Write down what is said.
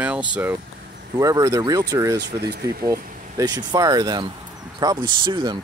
So whoever the realtor is for these people, they should fire them, probably sue them.